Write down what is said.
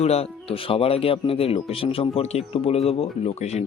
তো সবার আগে আপনাদের লোকেশন সম্পর্কে একটু বলে দেবো। লোকেশন।